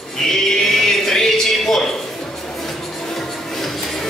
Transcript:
И третий бой.